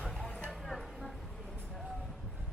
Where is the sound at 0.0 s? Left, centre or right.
Centre.